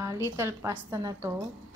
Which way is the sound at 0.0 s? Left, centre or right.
Centre.